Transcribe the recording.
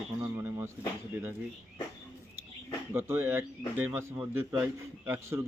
এখনও আমি অনেক মানুষকে চিকিৎসা দিয়ে থাকি। গত 1-1.5 মাসের মধ্যে প্রায় 100 রোগী।